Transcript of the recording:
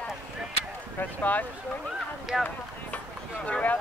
Press 5. Yep.